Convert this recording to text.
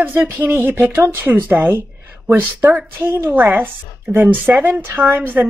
Of zucchini he picked on Tuesday was 13 less than 7 times the